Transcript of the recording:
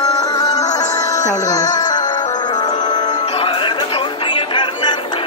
Sound.